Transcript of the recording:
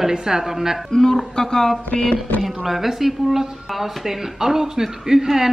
Lisää tonne nurkkakaappiin, mihin tulee vesipullot. Mä ostin aluksi nyt yhden.